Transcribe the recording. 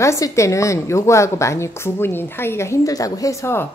봤을 때는 요거하고 많이 구분이 하기가 힘들다고 해서.